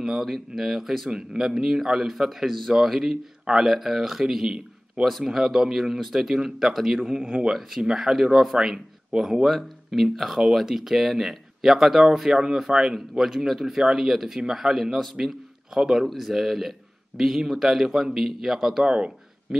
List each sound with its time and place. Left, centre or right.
0.2 s speech: centre
7.3 s speech: right
7.8 s a man's voice: centre
18.9 s speech: right